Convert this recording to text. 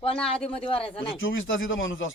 कोणा आधी मध्ये वरायचा नाही. 24 तास इथं माणूस असतो.